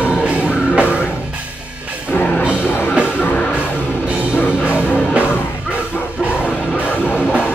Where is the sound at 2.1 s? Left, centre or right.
Left.